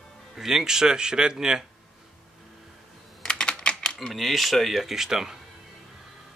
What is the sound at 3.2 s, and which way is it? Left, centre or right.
Typing, centre.